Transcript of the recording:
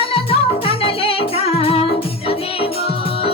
కలను కనలేదా? నిజమేమో.